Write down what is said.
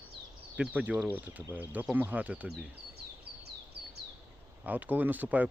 Підбадьорювати тебе, допомагати тобі. А от коли наступає